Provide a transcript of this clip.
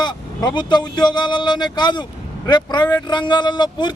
ప్రభుత్వ ఉద్యోగాలలోనే కాదు, రేపు ప్రైవేట్ రంగాలలో పూర్తి.